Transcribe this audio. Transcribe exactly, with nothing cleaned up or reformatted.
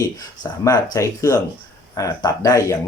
สามารถใช้เครื่อง ตัดได้อย่าง